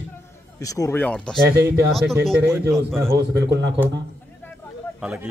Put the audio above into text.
Score भैया 8-10, ऐसे ही प्यार से खेलते रहे, जो उसमें होश बिल्कुल ना खोना। हालांकि।